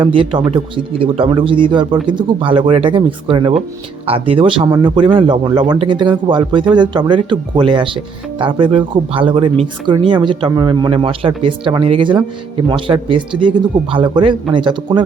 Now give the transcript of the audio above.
দিয়ে টমেটো কুচি দিয়ে দেবো। টমেটো কুচি দিয়ে দেওয়ার পর কিন্তু খুব ভালো করে এটাকে মিক্স করে নেবো। আর দিয়ে দেবো সামান্য পরিমাণে লবণ। লবণটা কিন্তু এখানে খুব অল্প দিতে হবে যাতে টমেটোটা একটু গলে আসে। তারপরে এগুলোকে খুব ভালো করে মিক্স করে নিয়ে আমি যে মানে মশলার পেস্টটা বানিয়ে রেখেছিলাম, এই মশলার পেস্ট দিয়ে কিন্তু খুব ভালো করে মানে যতক্ষণ।